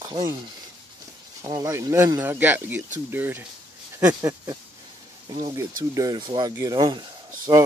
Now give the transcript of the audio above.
Clean. I don't like nothing I got to get too dirty. Ain't gonna get too dirty before I get on it. So.